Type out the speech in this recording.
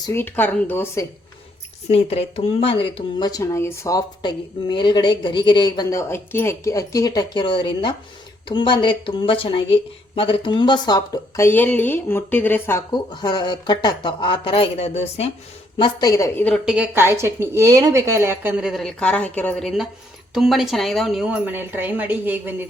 Sweet corn dosa ಸ್ನೇಹಿತರೆ, ತುಂಬ ಅಂದರೆ ತುಂಬ ಚೆನ್ನಾಗಿ ಸಾಫ್ಟಾಗಿ ಮೇಲ್ಗಡೆ ಗರಿ ಗರಿಯಾಗಿ ಬಂದ ಅಕ್ಕಿ ಹಿಟ್ಟು ಹಾಕಿರೋದ್ರಿಂದ ತುಂಬ ಅಂದರೆ ತುಂಬ ಚೆನ್ನಾಗಿ ಮಾತ್ರ ತುಂಬ ಸಾಫ್ಟ್. ಕೈಯಲ್ಲಿ ಮುಟ್ಟಿದರೆ ಸಾಕು, ಕಟ್ಟಾಗ್ತಾವೆ. ಆ ಥರ ಆಗಿದಾವೆ ದೋಸೆ, ಮಸ್ತಾಗಿದ್ದಾವೆ. ಇದರೊಟ್ಟಿಗೆ ಕಾಯಿ ಚಟ್ನಿ ಏನೂ ಬೇಕಾಗಿಲ್ಲ, ಯಾಕಂದರೆ ಇದರಲ್ಲಿ ಖಾರ ಹಾಕಿರೋದ್ರಿಂದ ತುಂಬಾ ಚೆನ್ನಾಗಿದಾವೆ. ನೀವು ಮನೇಲಿ ಟ್ರೈ ಮಾಡಿ ಹೇಗೆ ಬಂದಿದೆ.